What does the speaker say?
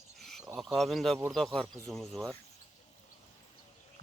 Akabinde burada karpuzumuz var.